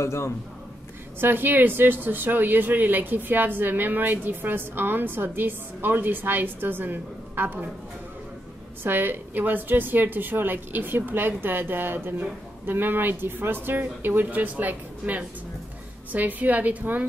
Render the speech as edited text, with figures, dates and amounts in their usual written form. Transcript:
Well done. So here is just to show usually like if you have the Memory Defrost on, so this all this ice doesn't happen. So it was just here to show like if you plug the Memory Defroster, it will just like melt. So if you have it on,